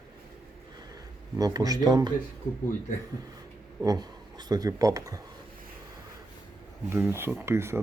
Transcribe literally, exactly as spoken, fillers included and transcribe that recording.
На поштамт. Знайомтесь, купуйте. О, кстати, папка. дев'ятсот п'ятдесят.